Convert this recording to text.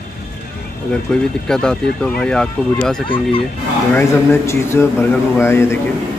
अगर कोई भी दिक्कत आती है तो भाई आग को बुझा सकेंगे ये। तो गाइस हमने चीज़ बर्गर मंगवाया, ये देखिए।